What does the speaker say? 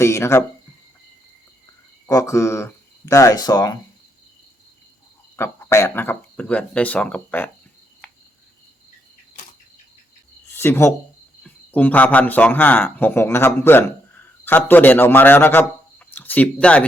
4นะครับ ก็คือได้2กับ8นะครับเพื่อนๆได้2กับ8 16 กุมภาพันธ์2566นะครับเพื่อนๆคัดตัวเด่นออกมาแล้วนะครับ10ได้ไป